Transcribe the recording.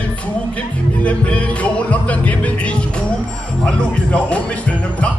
Zu, gib mir eine Million und dann gebe ich Ruhe. Hallo ihr da oben, ich will ne Platte.